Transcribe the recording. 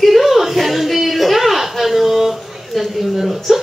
けど、キャノンデールがなんて言うんだろう、ちょっ